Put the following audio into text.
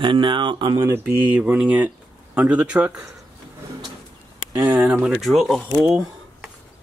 And now I'm going to be running it under the truck, and I'm going to drill a hole.